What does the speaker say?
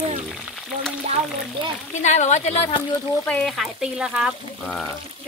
บ่มันดาวน์โหลดเด้ ที่นายบอกว่าจะเลิกทำ YouTube ไปขายตีนแล้วครับ